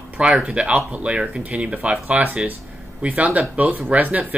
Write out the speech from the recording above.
Prior to the output layer containing the 5 classes, we found that both ResNet